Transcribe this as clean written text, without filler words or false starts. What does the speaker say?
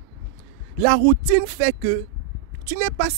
La routine fait que tu n'es pas